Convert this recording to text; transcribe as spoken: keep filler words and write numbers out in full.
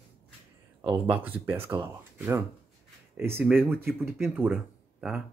Olha os barcos de pesca lá, ó, tá vendo? Esse mesmo tipo de pintura, tá?